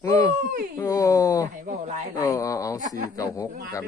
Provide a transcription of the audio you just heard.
โอ้ ให้เว้าหลาย เออเอา496ครับ